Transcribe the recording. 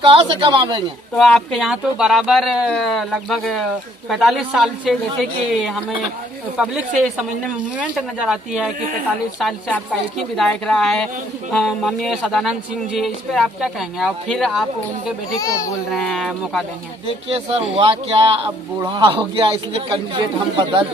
कहाँ से कमावेंगे? तो आपके यहाँ तो बराबर लगभग 45 साल से, जैसे कि हमें पब्लिक से समझने में मूवमेंट नजर आती है कि 45 साल से आपका एक ही विधायक रहा है, माननीय सदानंद सिंह जी। इस पे आप क्या कहेंगे? और फिर आप उनके बेटे को बोल रहे हैं मौका देंगे। देखिए सर, हुआ क्या, अब बूढ़ा हो गया इसलिए कैंडिडेट हम बदल।